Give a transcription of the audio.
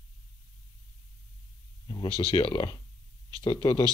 Ja kuka se siellä on? Tuo taas.